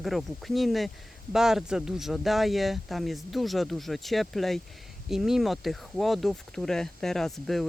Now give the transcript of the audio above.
Agrowłókniny bardzo dużo daje, tam jest dużo, dużo cieplej i mimo tych chłodów, które teraz były,